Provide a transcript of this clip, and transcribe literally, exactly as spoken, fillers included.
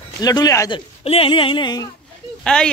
लड्डू ले आ इधर, ले आई ले आई ले आई।